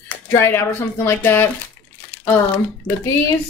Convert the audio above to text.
Dry it out or something like that. But these.